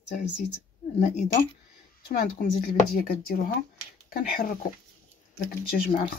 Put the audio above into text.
تاع زيت المائدة، نتوما عندكم زيت البلدية كديروها. كنحركوا داك الدجاج مع.